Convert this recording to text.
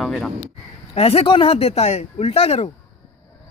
मेरा। ऐसे कौन हाथ देता है, उल्टा करो।